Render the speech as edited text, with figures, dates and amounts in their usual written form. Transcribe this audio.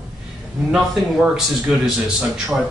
Nothing works as good as this. I've tried